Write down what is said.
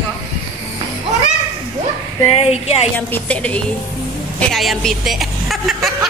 Ora. Be, iki ayam pitik dek iki. Ayam pitik.